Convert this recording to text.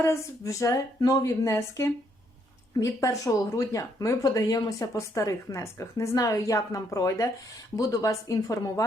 Зараз вже нові внески. Від 1 грудня ми подаємося по старих внесках. Не знаю, як нам пройде, буду вас інформувати.